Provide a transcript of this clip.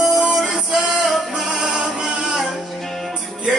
It's up my mind to get.